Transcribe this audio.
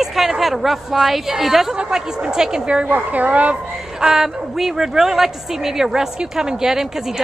He's kind of had a rough life. He doesn't look like he's been taken very well care of. We would really like to see maybe a rescue come and get him because he